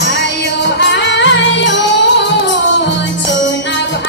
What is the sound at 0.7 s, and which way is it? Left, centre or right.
Music, left.